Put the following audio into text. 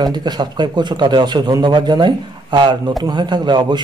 চ্যানেলটিকে সাবস্ক্রাইব করছো তাদের অবশ্যই ধন্যবাদ জানাই, আর নতুন হয়ে থাকলে অবশ্যই।